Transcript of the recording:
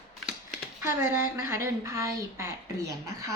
ไพ่ใบแรกนะคะได้เป็นไพ่8เหรียญนะคะ